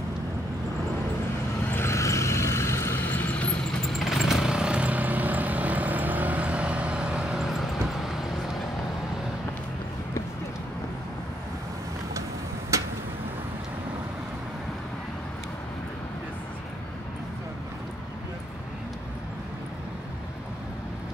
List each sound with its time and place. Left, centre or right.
1.7 s vehicle: left
3.8 s vehicle: centre
12.7 s a sound: right